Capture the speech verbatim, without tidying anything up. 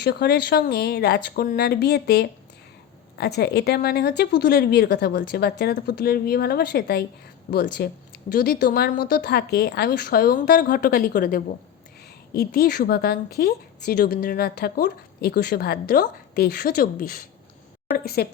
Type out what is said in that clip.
শেখরের সঙ্গে রাজকন্যার বিয়েতে, আচ্ছা এটা মানে হচ্ছে পুতুলের বিয়ের কথা বলছে, বাচ্চারা তো পুতুলের বিয়ে ভালোবাসে তাই বলছে, যদি তোমার মতো থাকে আমি স্বয়ং তার ঘটকালি করে দেব। ইতি শুভাকাঙ্ক্ষী শ্রী রবীন্দ্রনাথ ঠাকুর, একুশে ভাদ্র তেইশশো চব্বিশ।